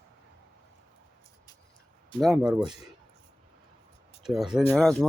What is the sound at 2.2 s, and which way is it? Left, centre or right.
Speech, centre.